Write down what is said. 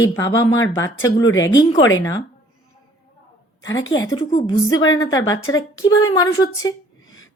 বাবা মার বাচ্চাগুলো র্যাগিং করে না, তারা কি এতটুকু বুঝতে পারে না তার বাচ্চারা কিভাবে মানুষ হচ্ছে?